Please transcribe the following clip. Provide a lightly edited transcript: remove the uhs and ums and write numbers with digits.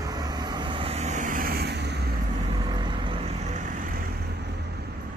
(no speech)